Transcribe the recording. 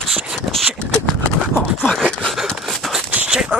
Shit. Oh, fuck. Shit.